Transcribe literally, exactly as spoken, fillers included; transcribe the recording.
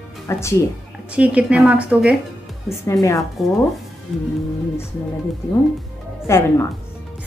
अच्छी है। अच्छी। कितने मार्क्स दोगे? इसमें मैं आपको इसमें मैं देती हूँ सेवन मार्क्स।